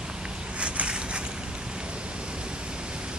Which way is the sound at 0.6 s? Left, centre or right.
Right.